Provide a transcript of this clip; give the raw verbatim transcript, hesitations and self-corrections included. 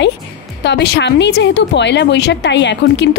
তবে সামনেই যেহেতু পয়লা বৈশাখ, তাই এখন কিন্তু।